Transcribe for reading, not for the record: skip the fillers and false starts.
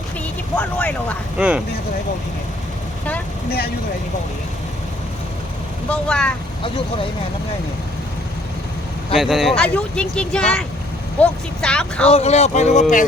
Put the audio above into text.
ปีที่พ่อรวยแล้ววะ เออ แม่เท่าไหร่บอกดีเนี่ย ฮะ แม่อายุเท่าไหร่นี่บอกดี บอกว่า อายุเท่าไหร่แม่ลำไยนี่ แม่เท่าไหร่ อายุจริง ๆ ใช่ไหม63เขา เออก็แล้วไปรู้ว่า